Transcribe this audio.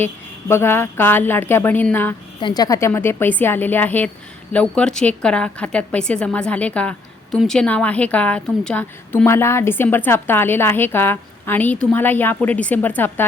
बघा, काल लाडक्या बहिणींना त्यांच्या खात्यामध्ये पैसे आलेले आहेत. लवकर चेक करा, खात्यात पैसे जमा झाले का? तुमचे नाव आहे का? तुम्हाला डिसेंबरचा हप्ता आलेला आहे का? आणि तुम्हाला यापुढे डिसेंबरचा हप्ता.